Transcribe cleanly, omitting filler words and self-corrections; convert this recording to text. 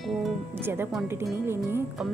को ज़्यादा क्वांटिटी नहीं लेनी है।